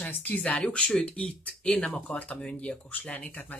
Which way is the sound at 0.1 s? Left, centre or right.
Left.